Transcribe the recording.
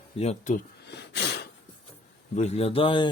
Як тут виглядає.